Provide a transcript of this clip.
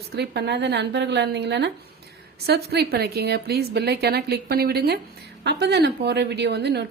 Subscribe பண்ணாத நண்பர்களாக இருந்தீங்களன்னா subscribe பண்ணிக்கோங்க. ப்ளீஸ் பெல் ஐக்கானை கிளிக் பண்ணி விடுங்க. அப்போ தான் நான் போகிற வீடியோ வந்து.